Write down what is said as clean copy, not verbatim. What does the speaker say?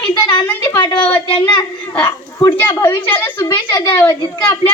तर आनंदी पाठवावं, त्यांना पुढच्या भविष्याला शुभेच्छा द्यावं. जितकं आपल्या.